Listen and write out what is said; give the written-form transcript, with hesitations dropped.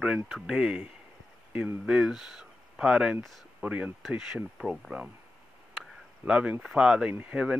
Today in this Parents Orientation Program. Loving Father in heaven,